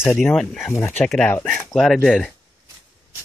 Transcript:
Said, you know what? I'm going to check it out. Glad I did.